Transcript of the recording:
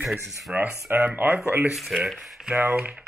Cases for us. I've got a list here. Now,